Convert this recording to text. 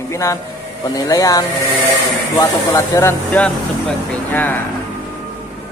Kepemimpinan, penilaian suatu pelajaran, dan sebagainya.